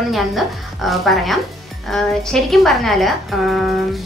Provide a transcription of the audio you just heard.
ഞാനിന്ന് പറയാം. ശരിക്കും പറഞ്ഞാൽ.